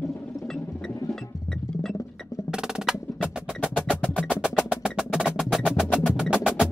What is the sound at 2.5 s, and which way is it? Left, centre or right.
Wood block, centre.